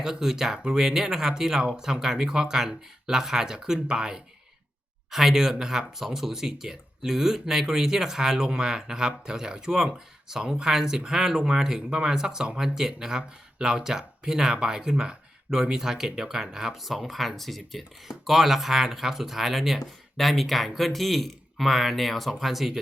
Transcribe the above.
ก็คือจากบริเวณเนี้ยนะครับที่เราทำการวิเคราะห์กันราคาจะขึ้นไป high เดิมนะครับ 2047 หรือในกรณีที่ราคาลงมานะครับแถวแถวช่วง 2015 ลงมาถึงประมาณสัก 2007 นะครับ เราจะพิจารณา buy ขึ้นมา โดยมี target เดียวกันนะครับ 2047 ก็ราคานะครับสุดท้ายแล้วเนี่ยได้มีการเคลื่อนที่มาแนว